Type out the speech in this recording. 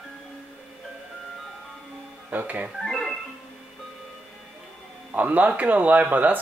Okay. I'm not gonna lie, but that's